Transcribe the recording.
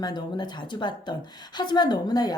너무나 자주 봤던, 하지만 너무나